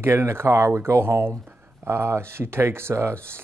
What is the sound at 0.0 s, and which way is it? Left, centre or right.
Speech, right.